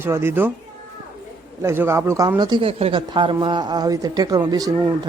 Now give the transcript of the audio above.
બેસવા દીધો. એટલે જો કે આપણું કામ નથી કંઈ ખરેખર થારમાં આવી રીતે ટ્રેક્ટરમાં બેસીને હું.